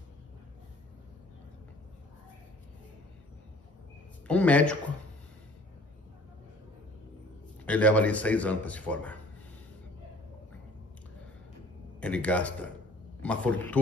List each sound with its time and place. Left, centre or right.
4.3 s speech: centre
7.6 s speech: centre
12.0 s speech: centre